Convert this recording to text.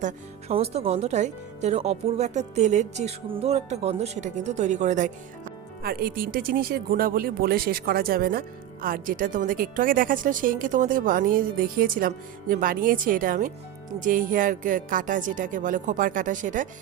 সমস্ত গন্ধটাই যেন অপূর্ব একটা তেলের যে সুন্দর একটা গন্ধ সেটা কিন্তু তৈরি করে দেয়। আর এই তিনটে জিনিসের গুণাবলী বলে শেষ করা যাবে না। আর যেটা তোমাদেরকে একটু আগে দেখাচ্ছিলাম সেইকে তোমাদেরকে বানিয়ে দেখিয়েছিলাম যে বানিয়েছি এটা আমি, যে হেয়ার কাটা যেটাকে বলে খোপার কাটা সেটা।